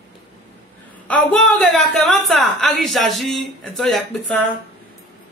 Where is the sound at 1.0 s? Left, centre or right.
Centre.